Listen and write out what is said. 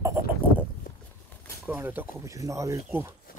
ཀང་ར་ད་ཁོ་བོ་ཆུ་ནག་བའི་ཀུབ།